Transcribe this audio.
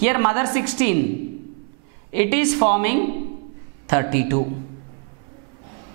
Here mother 16, it is forming 32.